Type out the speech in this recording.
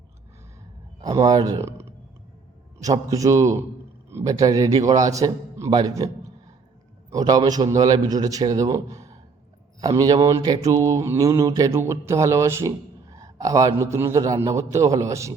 আমার সব কিছু ব্যাটার রেডি করা আছে বাড়িতে, ওটাও আমি সন্ধ্যাবেলায় ভিডিওটা ছেড়ে দেবো। আমি যেমন tattoo, new new tattoo করতে ভালোবাসি, আবার নতুন নতুন রান্না করতেও ভালোবাসি।